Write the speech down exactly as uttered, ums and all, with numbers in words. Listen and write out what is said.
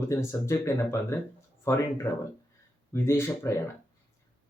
ಇವತ್ತಿನ ಸಬ್ಜೆಕ್ಟ್ ಏನಪ್ಪ ಅಂದರೆ ಫಾರಿನ್ ಟ್ರಾವೆಲ್, ವಿದೇಶ ಪ್ರಯಾಣ.